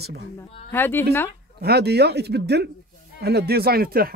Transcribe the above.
هذه هنا. هذه يتبدل هنا ال design تاعها.